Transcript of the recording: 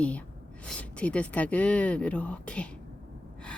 제이드스탁은 이렇게.